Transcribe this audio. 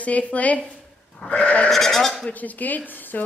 Safely. Tidied it up, which is good. So.